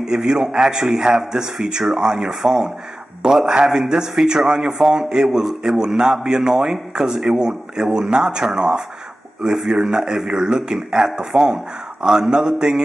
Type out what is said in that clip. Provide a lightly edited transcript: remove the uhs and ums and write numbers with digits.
If you don't actually have this feature on your phone. But having this feature on your phone, it will not be annoying because it will not turn off if you're looking at the phone. Another thing.